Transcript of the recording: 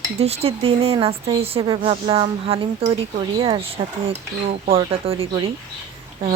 বৃষ্টির দিনে নাস্তা হিসেবে ভাবলাম হালিম তৈরি করি আর সাথে একটু পরোটা তৈরি করি।